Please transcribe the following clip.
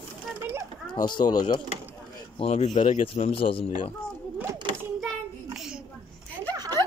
Hasta olacak. Ona bir bere getirmemiz lazım diyor.